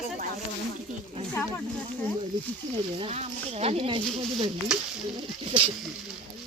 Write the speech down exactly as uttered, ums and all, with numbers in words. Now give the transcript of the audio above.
मॅजिकमध्ये भरली.